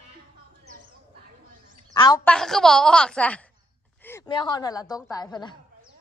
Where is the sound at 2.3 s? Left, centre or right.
Centre.